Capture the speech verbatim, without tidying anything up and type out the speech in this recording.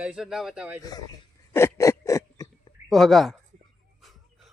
ના બતાવાય છે. ઓ હગા.